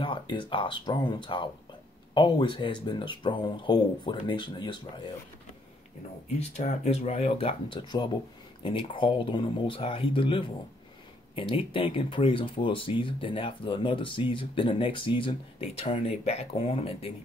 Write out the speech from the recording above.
Is our strong tower. Always has been the stronghold for the nation of Israel. You know, each time Israel got into trouble and they called on the Most High, he delivered them. And they thank and praise him for a season. Then after another season, then the next season, they turn their back on him and then he